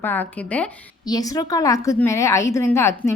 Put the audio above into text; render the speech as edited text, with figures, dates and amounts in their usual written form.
ಹಾಕಿದ್ದೆ. ಹೆಸ್ರು ಕಾಳು ಹಾಕಿದ್ಮೇಲೆ 5ರಿಂದ 10 ನಿಮಿಷ.